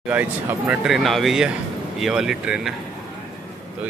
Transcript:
Guys अपना train आ गई है, ये वाली ट्रेन है। तो।